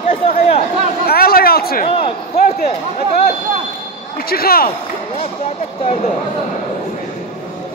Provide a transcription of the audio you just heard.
Geç arkaya. Əla Yalçın. Ha, Partı. Ne kadar? 2 xal. Kurtardı, kurtardı.